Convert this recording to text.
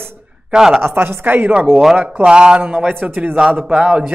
Cara, as taxas caíram agora, claro, não vai ser utilizado para